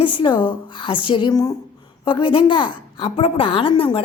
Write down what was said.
మనసులో ఆశ్చర్యము, ఒక విధంగా అప్పుడప్పుడు ఆనందం కూడా.